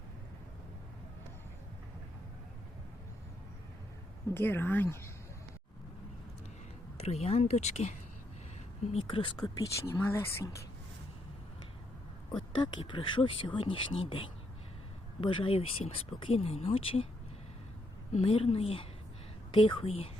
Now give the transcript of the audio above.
Герань. Трояндочки мікроскопічні, малесенькі. От так і пройшов сьогоднішній день. Бажаю всім спокійної ночі, мирної, тихої.